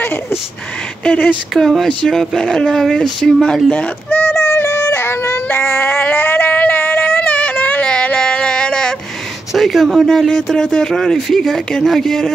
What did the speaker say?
Eres como yo, pero a la vez sin maldad. Soy como una letra terrorífica que no quiere.